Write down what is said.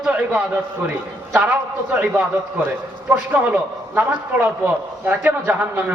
ইবাদত করি, তারাও তত ইবাদত করে। প্রশ্ন হলো, নামাজ পড়ার পর তারা কেন জাহান্নামে?